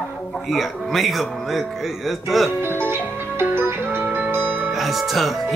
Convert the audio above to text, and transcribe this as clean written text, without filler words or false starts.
He got the makeup on. That's crazy. That's tough. That's tough.